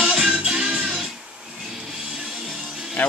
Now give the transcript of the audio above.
Now